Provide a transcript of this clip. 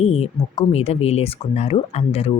ముక్కు మీద వేలేసుకున్నారు అందరూ.